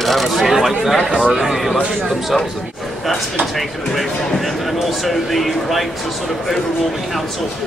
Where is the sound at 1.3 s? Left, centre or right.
Centre.